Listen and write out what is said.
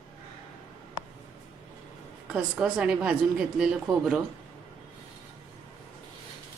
खसखस आणि भाजून घेतलेलं खोबरं.